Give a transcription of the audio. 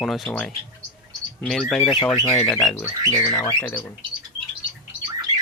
কোনো সময়। মেল পাখিটা সকল সময় এটা ডাকবে। দেখুন আওয়াজটা দেখুন।